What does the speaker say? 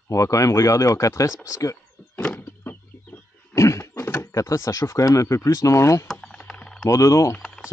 On va quand même regarder en 4S parce que 4S ça chauffe quand même un peu plus normalement. Bon, dedans, c'est